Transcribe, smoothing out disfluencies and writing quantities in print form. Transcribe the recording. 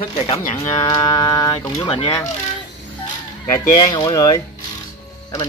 Thức và cảm nhận cùng với mình nha. Gà tre nha mọi người. Để mình.